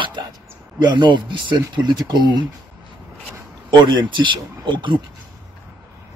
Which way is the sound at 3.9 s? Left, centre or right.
Right.